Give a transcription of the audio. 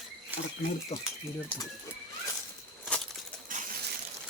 എടുത്തോ, വീഡിയോ എടുത്തോ.